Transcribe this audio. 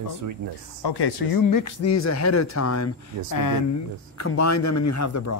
Sweetness. Okay, so you mix these ahead of time and combine them and you have the broth.